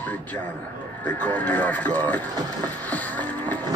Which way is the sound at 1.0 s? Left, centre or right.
Centre.